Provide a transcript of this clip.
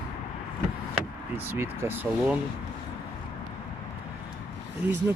Підсвітка салону. Різно.